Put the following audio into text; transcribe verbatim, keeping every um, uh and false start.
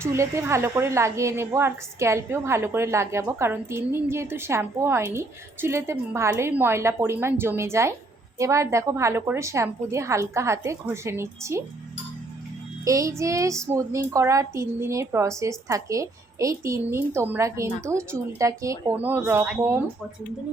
চুলেতে ভালো করে লাগিয়ে নেব আর স্ক্যাল্পেও ভালো করে লাগাবো, কারণ তিন দিন যেহেতু শ্যাম্পু হয়নি, চুলেতে ভালোই ময়লা পরিমাণ জমে যায়। এবার দেখো ভালো করে শ্যাম্পু দিয়ে হালকা হাতে ঘষে নিচ্ছি। এই যে স্মুথনিং করার তিন দিনের প্রসেস থাকে, এই তিন দিন তোমরা কিন্তু চুলটাকে কোনো রকম।